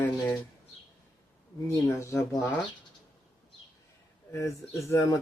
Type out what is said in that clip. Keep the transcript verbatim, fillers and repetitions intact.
Мене Ніна Жаба. Е, з- За.